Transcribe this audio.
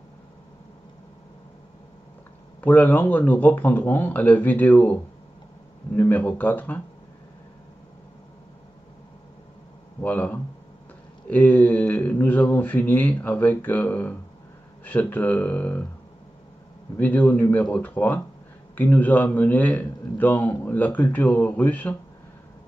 Pour la langue, nous reprendrons à la vidéo numéro 4. Voilà. Et nous avons fini avec cette vidéo numéro 3 qui nous a amené dans la culture russe.